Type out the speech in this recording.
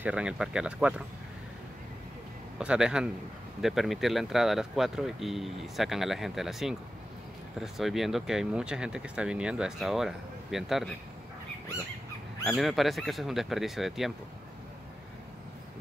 Cierran el parque a las 4. O sea, dejan de permitir la entrada a las 4 y sacan a la gente a las 5. Pero estoy viendo que hay mucha gente que está viniendo a esta hora, bien tarde, ¿verdad? A mí me parece que eso es un desperdicio de tiempo.